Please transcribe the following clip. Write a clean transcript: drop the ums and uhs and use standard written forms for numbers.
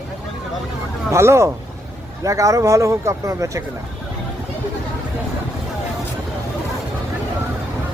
ভালো, যাক আরো ভালো হোক আপনার বেচা কিনা।